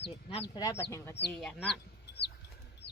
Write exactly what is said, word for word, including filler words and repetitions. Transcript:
เห็ดน้ำจะได้บัดแห่งกะจีอันนั้น